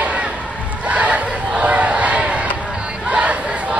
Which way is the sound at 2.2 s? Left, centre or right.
Right.